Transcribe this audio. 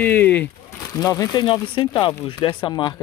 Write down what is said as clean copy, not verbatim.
99 centavos dessa marca.